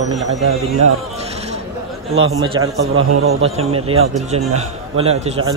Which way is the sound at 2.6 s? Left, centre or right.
Right.